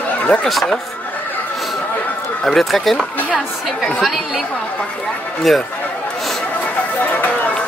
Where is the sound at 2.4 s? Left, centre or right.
Centre.